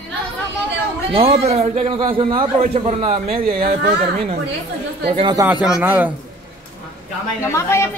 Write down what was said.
No, pero ahorita que no están haciendo nada, aprovechen para una media y ya después terminan. Porque no están haciendo nada. Nomás voy a